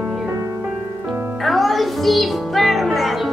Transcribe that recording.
Here. I want to see Spider-Man.